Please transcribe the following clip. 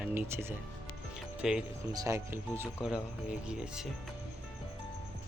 নিচে যায়। তো এই দেখুন সাইকেল পুজো করা হয়ে গিয়েছে।